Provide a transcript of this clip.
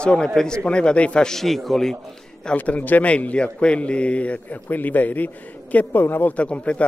Predisponeva dei fascicoli gemelli a quelli veri, che poi una volta